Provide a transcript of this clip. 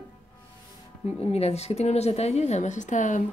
Mira, es que tiene unos detalles, además está